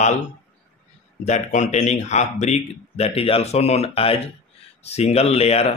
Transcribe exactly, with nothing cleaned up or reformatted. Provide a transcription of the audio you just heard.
That containing half brick, that is also known as single layer.